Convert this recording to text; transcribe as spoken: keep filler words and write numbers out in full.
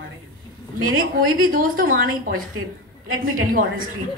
मेरे कोई भी दोस्त तो वहाँ नहीं पहुँचते, let me tell you honestly.